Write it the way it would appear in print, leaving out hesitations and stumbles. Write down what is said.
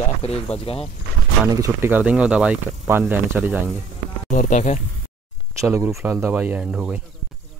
फिर 1 बज गए हैं, खाने की छुट्टी कर देंगे और दवाई पानी लेने चले जाएंगे। उधर तक है। चलो गुरु फिलहाल दवाई एंड हो गई।